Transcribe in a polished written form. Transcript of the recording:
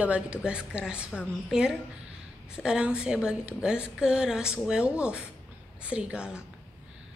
Bagi tugas ke ras vampir. Sekarang saya bagi tugas ke ras werewolf, serigala.